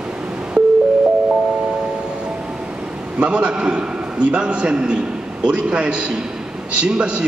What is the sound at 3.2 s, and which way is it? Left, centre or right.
A man's voice, right.